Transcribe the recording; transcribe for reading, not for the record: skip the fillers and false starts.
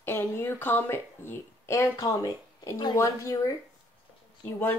And you comment, and you one viewer, you one.